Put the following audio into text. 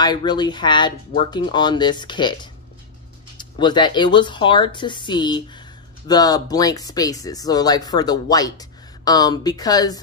I really had working on this kit was that it was hard to see the blank spaces. So like for the white, because